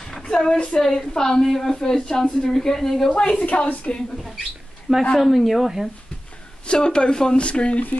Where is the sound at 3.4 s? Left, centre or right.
Left.